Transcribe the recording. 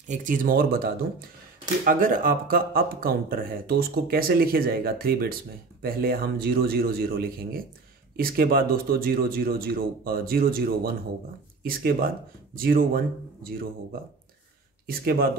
एक चीज़ मैं और बता दूं कि अगर आपका अप काउंटर है तो उसको कैसे लिखे जाएगा 3 बिट्स में। पहले हम 0 0 0 लिखेंगे, इसके बाद दोस्तों 0 0 0 0 0 1 होगा, इसके बाद 0 1 0 होगा, इसके बाद।